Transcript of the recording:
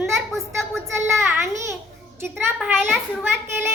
सुंदर पुस्तक उचललं आणि चित्र पाहायला सुरुवात केले.